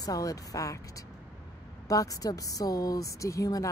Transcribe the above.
Solid fact. Boxed up souls dehumanized.